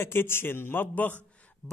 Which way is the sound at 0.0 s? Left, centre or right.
Left.